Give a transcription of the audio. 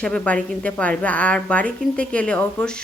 হিসাবে বাড়ি কিনতে পারবে। আর বাড়ি কিনতে গেলে অবশ্যই।